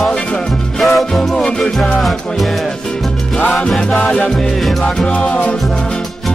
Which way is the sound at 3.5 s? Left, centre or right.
Centre.